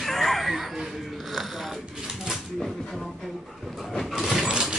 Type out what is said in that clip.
People who have died in custody, for example.